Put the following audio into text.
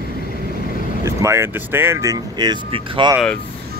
It's my understanding is because